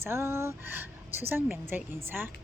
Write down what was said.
추석 명절 인사.